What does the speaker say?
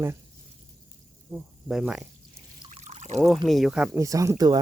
นั่น โอ้ ใบไม้ โอ้ มีอยู่ครับ มีสองตัว